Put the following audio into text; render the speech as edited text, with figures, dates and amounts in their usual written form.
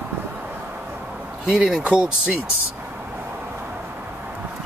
Heated and cooled seats.